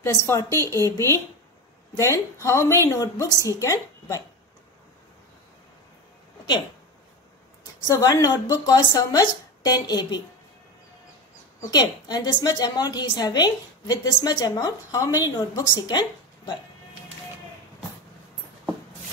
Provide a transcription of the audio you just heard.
Plus 40 AB, then how many notebooks he can buy? Okay. So one notebook costs how much? 10 AB. Okay, and this much amount he is having. With this much amount, how many notebooks he can buy?